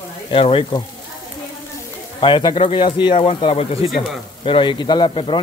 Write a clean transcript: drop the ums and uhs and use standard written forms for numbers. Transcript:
Es rico. Para esta creo que ya sí aguanta la vueltecita. Sí, pero hay que quitarle la pepperoni.